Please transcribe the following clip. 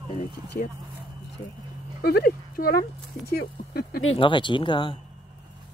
Đây là chị chiết. Ui vứt đi, chua lắm, chị chịu. Nó phải chín cơ.